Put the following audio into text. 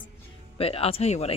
But I'll tell you what I